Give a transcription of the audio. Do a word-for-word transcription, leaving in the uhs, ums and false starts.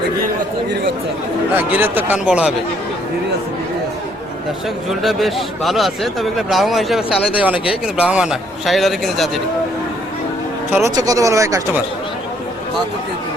গির বাচ্চা, গির বাচ্চা। না, গিরের তো কান বড় হবে। গিরি আছে, গিরি আছে। দর্শক, ঝুলটা বেশ ভালো আছে, তবে এগুলো ব্রাহ্মা হিসেবে চালিয়ে দেয় অনেকে, কিন্তু ব্রাহ্মা না, শাহিলারে কিন্তু জাতির। সর্বোচ্চ কত বলো ভাই কাস্টমার? বাহাত্তর।